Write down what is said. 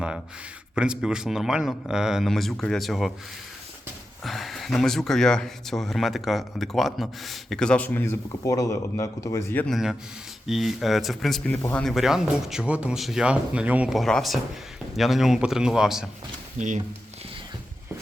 В принципі, вийшло нормально. Намазюкав я цього герметика адекватно. Я казав, що мені запокопорили одне кутове з'єднання. І це, в принципі, непоганий варіант був. Чого? Тому що я на ньому погрався, я на ньому потренувався. І